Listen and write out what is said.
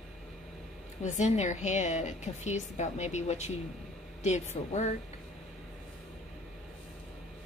Was in their head, confused about maybe what you did for work.